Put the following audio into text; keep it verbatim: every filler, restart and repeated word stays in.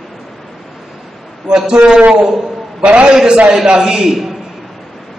و تو برای رضای الهی.